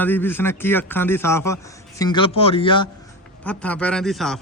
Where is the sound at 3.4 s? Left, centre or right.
Centre.